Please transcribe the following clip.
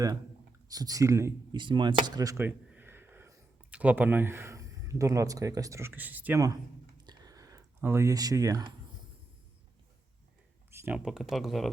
Суцільний і знімається з кришкою клапаної. Дурацька якась трошки система. Але є що є. Зняв поки так, зараз.